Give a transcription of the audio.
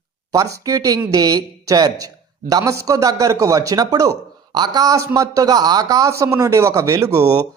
Persecuting the church. దమస్కు దగ్గరకు వచ్చినప్పుడు అకస్మాత్తుగా ఆకాశము నుండి ఒక వెలుగు